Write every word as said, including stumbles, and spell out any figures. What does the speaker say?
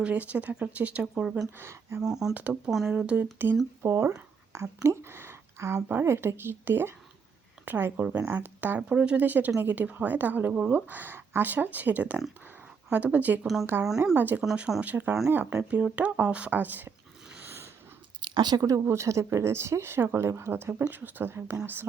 রেস্টে থাকার চেষ্টা করবেন এবং অন্তত পনেরো দুই দিন পর আপনি আবার একটা কিট দিয়ে ট্রাই করবেন। আর তারপরেও যদি সেটা নেগেটিভ হয় তাহলে বলবো আশা ছেড়ে দেন, হয়তো বা যে কোনো কারণে বা যে কোনো সমস্যার কারণে আপনার পিরিয়ডটা অফ আছে। আশা করি বোঝাতে পেরেছি। সকলে ভালো থাকবেন, সুস্থ থাকবেন। আসসালাম।